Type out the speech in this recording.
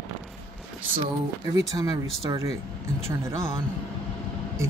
So every time I restart it and turn it on, it